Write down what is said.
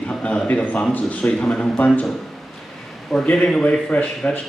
这个房子，所以他们能搬走。 Or giving away fresh vegetables.